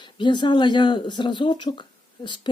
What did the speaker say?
В'язала я зразочок з